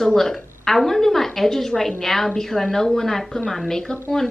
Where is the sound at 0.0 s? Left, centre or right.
Centre.